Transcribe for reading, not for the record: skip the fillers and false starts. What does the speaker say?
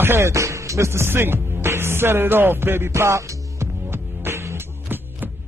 Heads, Mr. C, set it off, baby pop.